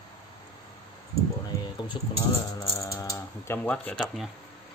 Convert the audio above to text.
Bộ này công suất của nó là 100W cả cặp nha.